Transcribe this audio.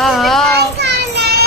हाँ।